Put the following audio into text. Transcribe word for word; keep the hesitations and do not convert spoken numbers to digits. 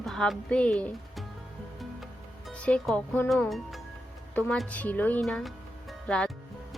ভাববে সে কখনো তোমার ছিলই না।